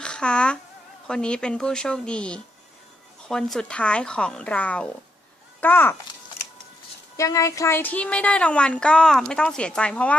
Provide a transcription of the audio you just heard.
คะ คนนี้เป็นผู้โชคดี คนสุดท้ายของเรา ก็ ยังไงใครที่ไม่ได้รางวัลก็ไม่ต้องเสียใจเพราะว่า